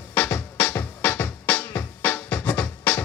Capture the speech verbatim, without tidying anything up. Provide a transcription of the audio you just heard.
(no speech)